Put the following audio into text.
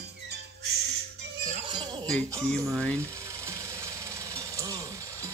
Hey, do you mind?